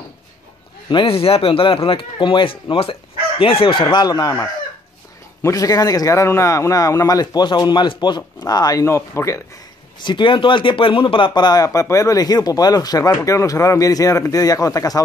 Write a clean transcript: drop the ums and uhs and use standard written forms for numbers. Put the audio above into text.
No hay necesidad de preguntarle a la persona cómo es. Nomás tienes que observarlo nada más. Muchos se quejan de que se agarran una mala esposa o un mal esposo. Ay, no, porque si tuvieran todo el tiempo del mundo para poderlo elegir o para poderlo observar, ¿por qué no lo observaron bien y se han arrepentido ya cuando están casados?